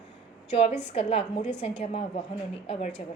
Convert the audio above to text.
24 કલાક મોટી સંખ્યામાં વાહનોની અવરજવર.